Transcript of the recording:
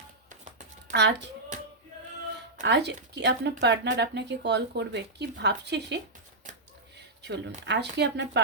আজ কি আপনার পার্টনার আপনাকে কল করবে? কি ভাবছে সে? চলুন, আজ কি আপনার